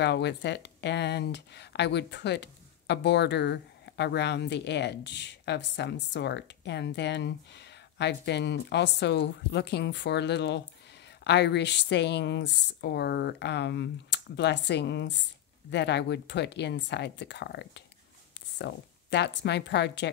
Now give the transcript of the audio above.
Well with it, and I would put a border around the edge of some sort. And then I've been also looking for little Irish sayings or blessings that I would put inside the card. So that's my project.